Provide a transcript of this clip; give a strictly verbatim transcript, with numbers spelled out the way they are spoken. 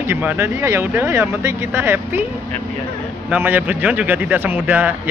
Gimana nih ya, ya udah, yang penting kita happy. Happy aja. Namanya berjuang juga tidak semudah.